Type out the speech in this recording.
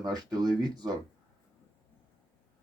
Наш телевізор.